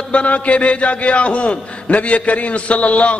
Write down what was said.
बना के भेजा गया हूँ। नबी करीम सल्लल्लाहु।